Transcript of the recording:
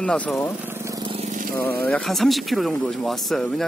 만나서 약 한 30km 정도 지금 왔어요.